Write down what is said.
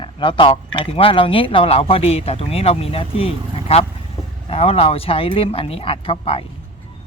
เราตอกหมายถึงว่าเรางี้เราเหลาพอดี แต่ตรงนี้เรามีหน้าที่นะครับ แล้วเราใช้ลิ่มอันนี้อัดเข้าไป